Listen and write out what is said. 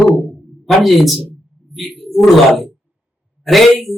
పని చేయించు, ఊడవాలి. అరే.